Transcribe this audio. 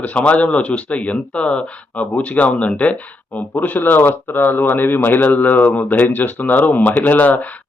సమాజంలో చూస్తే ఎంత బూచిగా ఉందంటే పురుషుల వస్త్రాలు అనేవి మహిళలు ధరించేస్తున్నారు. మహిళల